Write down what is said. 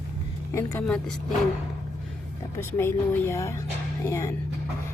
Yan, kamatis din. Tapos may luya. Ayan.